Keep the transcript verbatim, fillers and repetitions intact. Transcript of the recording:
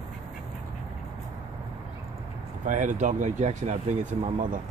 If I had a dog like Jackson, I'd bring it to my mother.